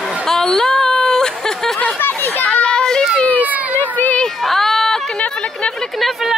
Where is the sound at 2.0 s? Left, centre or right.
Left.